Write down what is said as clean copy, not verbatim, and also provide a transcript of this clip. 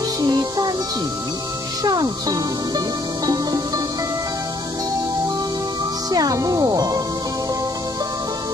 需单举，上举，下落。